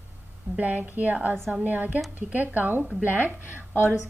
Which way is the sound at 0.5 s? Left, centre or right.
Right.